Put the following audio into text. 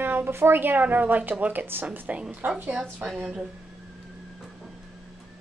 Now, before I get out, I would like to look at something. Okay, that's fine, Andrew.